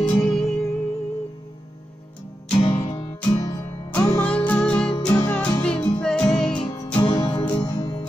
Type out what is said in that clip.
All my life you have been faithful.